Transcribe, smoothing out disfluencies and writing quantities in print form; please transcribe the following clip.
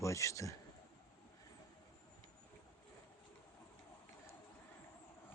Бачите.